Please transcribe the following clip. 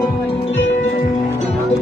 (no speech)